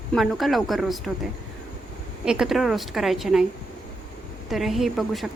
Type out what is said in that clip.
मनुका लवकर रोस्ट होते, एकत्र रोस्ट करायचे नाही. तर हे बघू शकता.